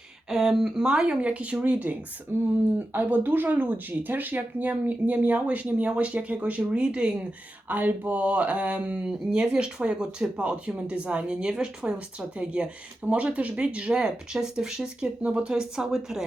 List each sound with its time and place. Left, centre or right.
0.3 s speech: centre; by 2.0 s right
2.3 s speech: right
7.7 s speech: right
13.9 s speech: centre
15.2 s speech: right